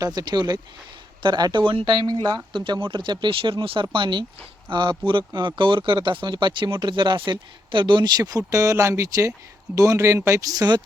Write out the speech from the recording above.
फुटाचं ठेवलं आहे. तर at a one टायमिंगला तुमच्या मोटरच्या प्रेशरनुसार पाणी पुरं कवर करत असतं. म्हणजे 500 मोटर जर असेल तर 200 फूट लांबीचे दोन रेन पाईप सहज.